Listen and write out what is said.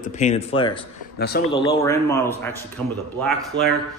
The painted flares. Now, some of the lower end models actually come with a black flare.